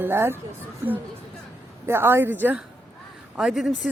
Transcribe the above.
Ve ayrıca ay dedim siz.